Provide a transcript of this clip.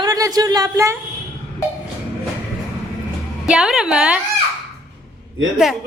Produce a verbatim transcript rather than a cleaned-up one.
ఎవరున్నారు చూడు లోపల. ఎవరమ్మా? ఏది?